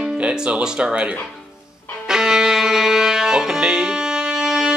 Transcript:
Okay, so let's start right here. Open D.